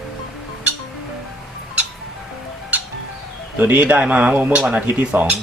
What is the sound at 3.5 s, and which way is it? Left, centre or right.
Speech, right.